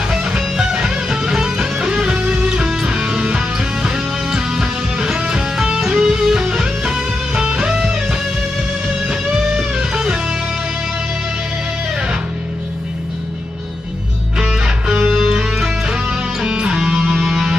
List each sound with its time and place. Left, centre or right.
0.1 s music: centre
9.8 s music: right
14.4 s music: centre
15.0 s music: centre
16.4 s music: right
16.7 s music: centre